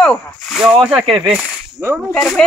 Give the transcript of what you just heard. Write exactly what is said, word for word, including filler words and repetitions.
E ó, já quer ver? Não, não quero ver.